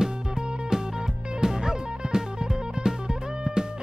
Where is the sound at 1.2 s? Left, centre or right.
Right.